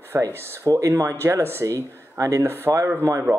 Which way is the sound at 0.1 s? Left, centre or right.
Right.